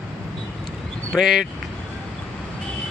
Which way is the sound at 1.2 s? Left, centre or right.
Centre.